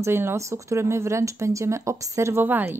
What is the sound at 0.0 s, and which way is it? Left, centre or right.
Speech, right.